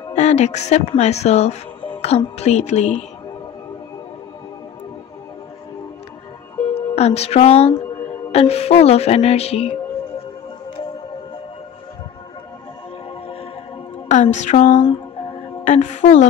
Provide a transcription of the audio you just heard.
And accept myself completely. I'm strong and full of energy. I'm strong and full of